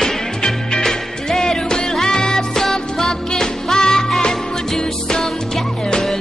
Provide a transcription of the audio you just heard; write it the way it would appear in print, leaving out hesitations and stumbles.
Later we'll have some pumpkin pie and we'll do some caroling.